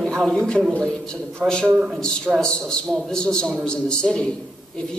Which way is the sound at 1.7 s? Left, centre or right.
Centre.